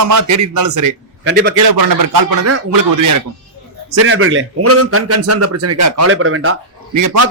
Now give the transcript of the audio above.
தேடி இருந்தாலும் சரி, கண்டிப்பா கீழே போற நம்பர் கால் பண்ணுங்க, உங்களுக்கு உதவியா இருக்கும். சரி நண்பர்களே, உங்களுக்கும் கண் சார்ந்த பிரச்சனைக்கா கவலைப்பட வேண்டாம். நீங்க பார்க்க.